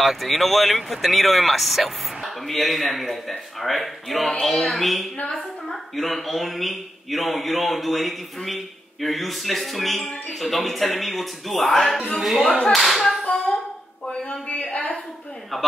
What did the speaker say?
Doctor, you know what? Let me put the needle in myself. Don't be yelling at me like that, all right? You don't own me. ¿No vas a tomar? You don't own me. You don't do anything for me. You're useless to me. So don't be telling me what to do, all right? You go charge my phone or you're gonna get your ass whooping. How about